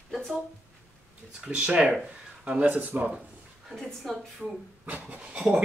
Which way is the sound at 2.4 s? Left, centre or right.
Right.